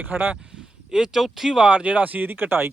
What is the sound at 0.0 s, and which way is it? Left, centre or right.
Speech, right.